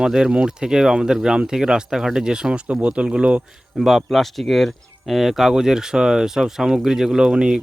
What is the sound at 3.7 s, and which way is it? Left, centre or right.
Speech, centre.